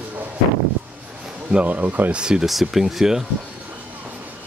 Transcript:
Now I'll come and see the siblings here.